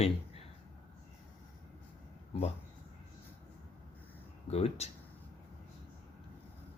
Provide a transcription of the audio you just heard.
বাহ, গুড।